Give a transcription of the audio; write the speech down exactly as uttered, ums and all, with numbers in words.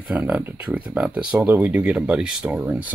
Found out the truth about this, although we do get a buddy store and